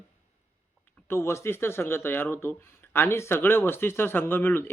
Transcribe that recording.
तो वस्तीस्तर संघ तयार होतो आणि सगळे वस्तीस्तर संघ मिळून.